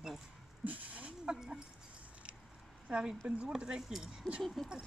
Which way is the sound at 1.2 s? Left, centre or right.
Centre.